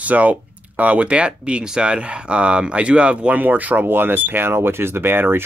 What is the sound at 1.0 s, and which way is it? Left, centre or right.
Speech, right.